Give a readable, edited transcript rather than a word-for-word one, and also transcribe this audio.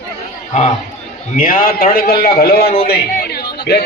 હા, ત્યાં 3 કલાક હલવાનું નહીં. બે.